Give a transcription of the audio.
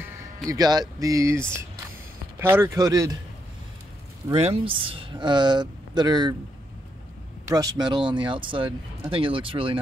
You've got these powder coated rims that are brushed metal on the outside. I think it looks really nice.